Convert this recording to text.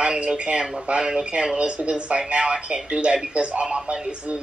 Buying a new camera, buying a new camera. It's because it's like now I can't do that because all my money is literally